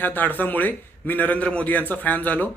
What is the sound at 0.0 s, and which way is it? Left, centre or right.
A man's voice, left.